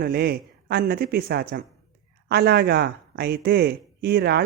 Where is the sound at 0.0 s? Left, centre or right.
Right.